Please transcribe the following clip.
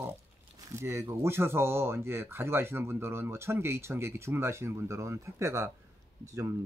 이제 그 오셔서 이제 가져가시는 분들은 뭐 1,000개, 2,000개 이렇게 주문하시는 분들은 택배가 이제 좀